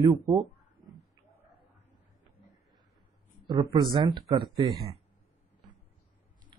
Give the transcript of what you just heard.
को रिप्रेजेंट करते हैं।